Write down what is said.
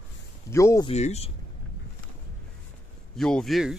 Your views. Your views.